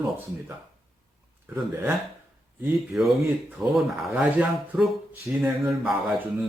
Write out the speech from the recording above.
없습니다. 그런데 이 병이 더 나가지 않도록 진행을 막아주는